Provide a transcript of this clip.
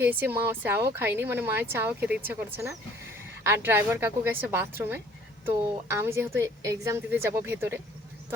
খেয়েছি, মা চাও খাইনি, মানে মায়ের চাও খেতে ইচ্ছা করছে না। আর ড্রাইভার কাকু গেছে বাথরুমে। তো আমি যেহেতু এক্সাম দিতে যাব ভেতরে, তো।